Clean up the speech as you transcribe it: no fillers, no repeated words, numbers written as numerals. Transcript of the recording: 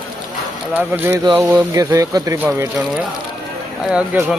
એટલે આગળ જોઈએ તો આવું 1131માં વેચાણું છે. આ 1100.